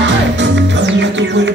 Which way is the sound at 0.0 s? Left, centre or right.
Right.